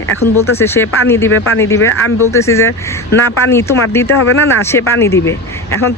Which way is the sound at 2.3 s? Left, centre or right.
Centre.